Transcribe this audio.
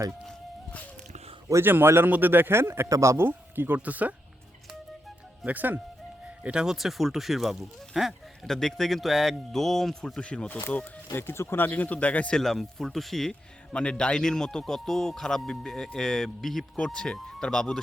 ওই যে ময়লার মধ্যে দেখেন একটা বাবু কি করতেছে, দেখছেন? এটা হচ্ছে ফুলটুসির বাবু। হ্যাঁ, এটা দেখতে কিন্তু একদম ফুলটুসির মতো। তো কিছুক্ষণ আগে কিন্তু দেখাইছিলাম ফুলটুসি মানে ডাইনির মতো কত খারাপ বিহেভ করছে তার বাবুদের।